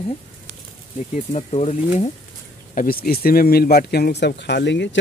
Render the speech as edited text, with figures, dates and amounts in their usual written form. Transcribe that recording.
देखिए इतना तोड़ लिए हैं, अब इसी में मिल बांट के हम लोग सब खा लेंगे।